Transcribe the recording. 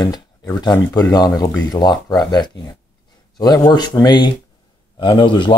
Every time you put it on, it'll be locked right back in. So that works for me. I know there's a lot